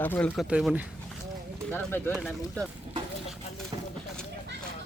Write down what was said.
তারপরে কত হইব না। দাঁড়ান ভাই, ধরেন, আমি উল্টা।